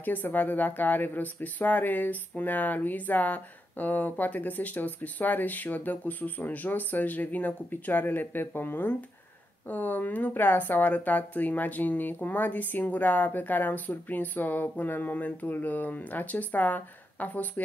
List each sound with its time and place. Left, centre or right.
0.0 s speech: left